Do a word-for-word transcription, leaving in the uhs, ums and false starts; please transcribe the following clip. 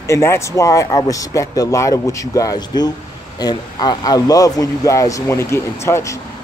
And that's why I respect a lot of what you guys do. And I, I love when you guys wanna get in touch.